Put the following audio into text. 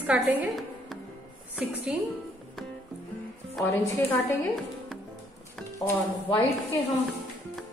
काटेंगे, 16 ऑरेंज के काटेंगे और वाइट के हम।